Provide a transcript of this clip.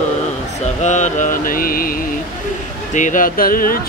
सहारा नहीं, तेरा दर।